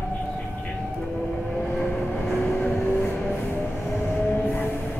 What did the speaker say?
行きです。次は。